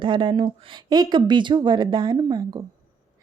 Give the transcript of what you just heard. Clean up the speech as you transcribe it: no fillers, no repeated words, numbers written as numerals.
વધારાનું એક બીજું વરદાન માંગો.